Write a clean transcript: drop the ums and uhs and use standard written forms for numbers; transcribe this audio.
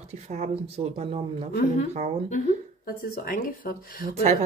Die Farbe so übernommen, ne, von dem Braun. Hat sie so eingefärbt. Ja, teilweise.